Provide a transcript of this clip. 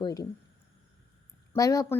কৰি দিম। বাৰু।